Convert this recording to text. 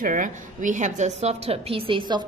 We have the soft PC soft.